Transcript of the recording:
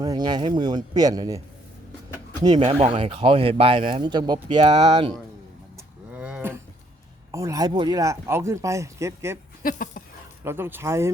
ยังไงให้มือมันเปลี่ยนเลยนี่ นี่แหมมองให้เขาให้บายแหมมันจะบ่เปลี่ยน โอ้ยมันบ่เกิน เอาหลายพวกนี้ละเอาขึ้นไป เก็บเก็บ เราต้องใช้ให้